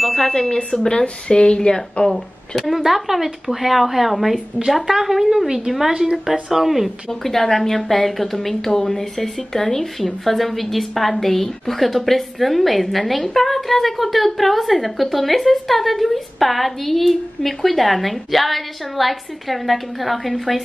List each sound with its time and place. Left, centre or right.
0.0 s bicycle bell: centre
0.3 s a woman's voice: centre
2.0 s speech: centre
2.8 s a woman's voice: centre
7.1 s a woman's voice: centre